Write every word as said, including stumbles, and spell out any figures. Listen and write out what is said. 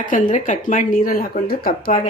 ಯಾಕಂದರೆ ಕಟ್ ಮಾಡಿ ನೀರಲ್ಲಿ ಹಾಕೊಂಡ್ರೆ ಕಪ್ಪಾಗ.